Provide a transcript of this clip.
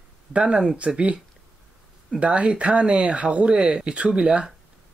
Danan ts'epi. Dahi thane haġure ichʰuu bila.